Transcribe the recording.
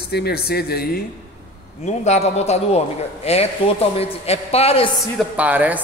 Tem Mercedes aí, não dá pra botar do Ômega. É totalmente, é parecida, parece.